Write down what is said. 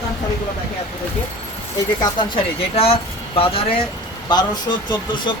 কাতান শাড়িগুলো দেখে আপনাদেরকে। এই যে কাতান শাড়ি, যেটা বাজারে 1200, 1400,